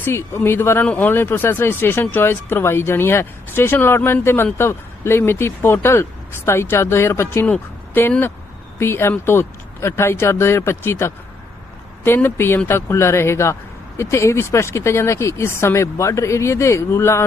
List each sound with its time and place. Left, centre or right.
0.0 s speech: left
8.8 s speech: left